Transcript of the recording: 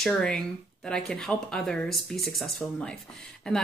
Ensuring that I can help others be successful in life. And that